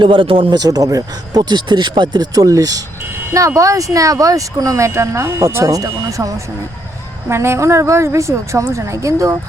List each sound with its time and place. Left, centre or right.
0.5 s speech: right
3.3 s speech: right
5.7 s speech: right